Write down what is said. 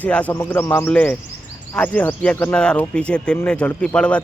આ સમગ્ર મામલે આજે હત્યા કરનાર આરોપી છે તેમને ઝડપી પાડવા.